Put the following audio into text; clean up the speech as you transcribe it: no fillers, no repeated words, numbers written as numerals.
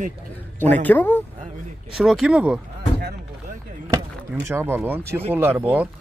12 mi bu? Широкий mi bu? Yumshoq balon, чехол lari bor.